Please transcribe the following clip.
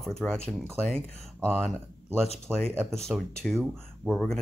With Ratchet and Clank on Let's Play Episode 2, where we're going to